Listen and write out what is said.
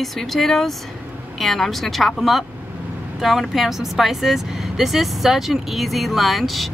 Sweet potatoes, and I'm just gonna chop them up, throw them in a pan with some spices. This is such an easy lunch.